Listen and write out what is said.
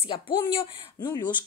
Я помню, ну, Лешка.